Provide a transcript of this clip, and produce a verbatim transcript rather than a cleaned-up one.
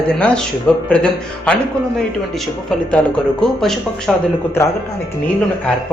శుభప్రదం. అనుకూలమైనటువంటి శుభ ఫలితాల కొరకు పశుపక్షాదులకు త్రాగటానికి నీళ్లను ఏర్పాటు.